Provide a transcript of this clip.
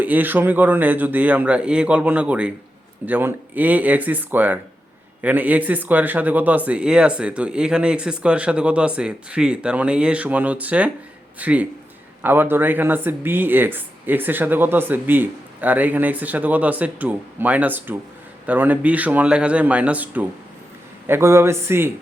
এই সমীকরণে যদি আমরা এ কল্পনা করি, যেমন এ এক্স স্কোয়ার, এখানে এক্স স্কোয়ারের সাথে কত আছে? এ আছে। তো এখানে এক্স স্কোয়ারের সাথে কত আছে? থ্রি। তার মানে এ সমান হচ্ছে থ্রি। আবার ধরো এখানে আছে বি এক্স, এক্সের সাথে কত আছে? বি। আর এখানে এক্সের সাথে কত আছে? Two, -2। তার মানে বি সমান লেখা যায় -2। একইভাবে সি।